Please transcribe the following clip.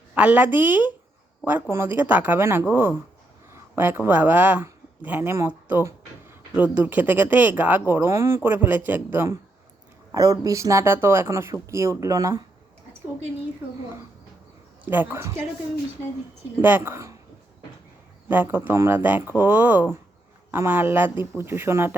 আল্লাদি ও আর কোনো দিকে তাকাবে না গো, ও এক বাবা ধ্যানে মত্ত, রোদ্দুর খেতে খেতে গা গরম করে ফেলেছে একদম। আর ওর বিছনাটা তো এখনো শুকিয়ে উঠলো না। আজকে ওকে নিয়ে শোবো। দেখো আজকে আর ওকে আমি বিছানায় দিচ্ছি না। দেখো দেখো তোমরা দেখো আমার আল্লাদি পুচু সোনাটা।